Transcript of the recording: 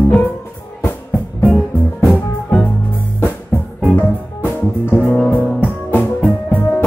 (no speech)